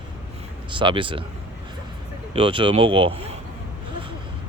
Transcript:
서비스. 요 저 뭐고.